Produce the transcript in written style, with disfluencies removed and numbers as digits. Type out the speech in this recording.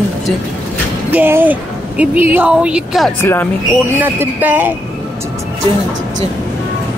Yeah, give you all you got, Salami. Hold nothing back.